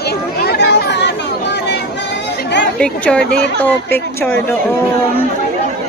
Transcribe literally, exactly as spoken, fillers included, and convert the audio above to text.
Picture dito, picture doon.